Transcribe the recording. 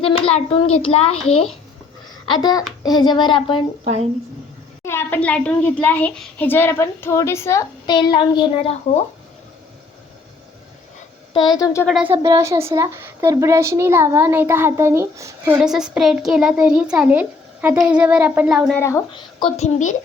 ते मी लाटून घेतला आहे. आता ह्याच्यावर आपण हे आपण लाटून घेतलं आहे. ह्याच्यावर आपण थोडंसं तेल लावून घेणार आहोत. तर तुमच्याकडे असा ब्रश असला तर ब्रशनी लावा, नाही तर हाताने थोडंसं स्प्रेड केला तरीही चालेल. आता ह्याच्यावर आपण लावणार आहोत कोथिंबीर.